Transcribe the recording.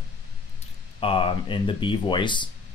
In the B voice.